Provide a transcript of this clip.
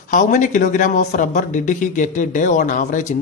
How many kilogram of rubber did he get a day on average in